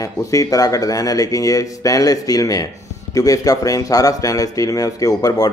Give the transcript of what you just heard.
उसी तरह का डिज़ाइन है, लेकिन ये स्टेनलेस स्टील में है क्योंकि इसका फ्रेम सारा स्टेनलेस स्टील में है, उसके ऊपर बॉर्डर।